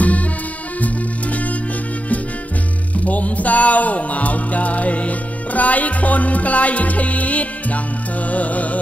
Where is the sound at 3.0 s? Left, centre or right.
Left.